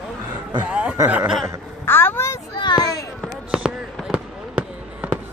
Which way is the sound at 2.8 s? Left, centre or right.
Left.